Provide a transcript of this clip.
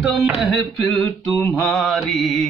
तो महफिल तुम्हारी।